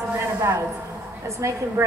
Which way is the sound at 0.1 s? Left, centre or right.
Right.